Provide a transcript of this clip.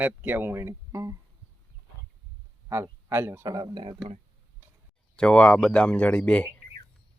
જ કેવું એને. હાલ હાલ, હું સડાવ દે થોડે. જો આ બદામ જડી બે.